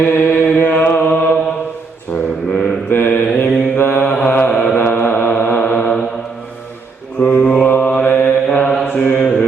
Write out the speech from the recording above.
젊을 때 힘다하라. 구원의 값줄.